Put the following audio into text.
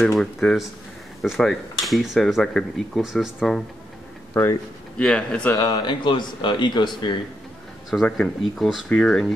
With this, it's like he said, it's like an ecosystem, right? Yeah, it's a enclosed ecosphere. So it's like an ecosphere, and you